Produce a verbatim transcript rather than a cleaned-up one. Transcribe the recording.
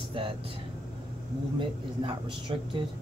That movement is not restricted.